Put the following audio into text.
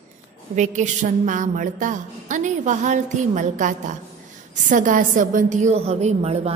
વેકેશનમાં મળતા અને વહાલથી મલકાતા સગા સંબંધીઓ હવે મળવા.